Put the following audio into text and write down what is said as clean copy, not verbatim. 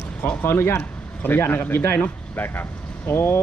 ขออนุญาตนะครับหยิบได้เนาะ ได้ครับ โอ้